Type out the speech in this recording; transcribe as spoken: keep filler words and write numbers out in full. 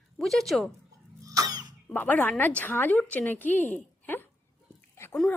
বুঝেছো? বাবা, রান্নার ঝাঁঝ উঠছে নাকি? হ্যাঁ, এখনও।